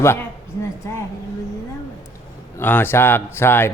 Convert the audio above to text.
હા, શાક, છાય.